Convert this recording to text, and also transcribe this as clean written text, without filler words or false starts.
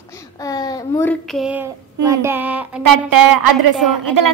முறுக்கு, வடை, தட்டை, அதிரசம் இதெல்லாம்.